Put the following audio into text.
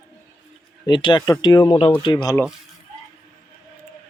এই ট্র্যাক্টরটিও মোটামুটি ভালো।